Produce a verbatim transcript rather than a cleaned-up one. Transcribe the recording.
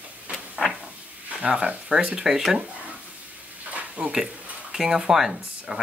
Okay, first situation. Okay, King of Wands. Okay.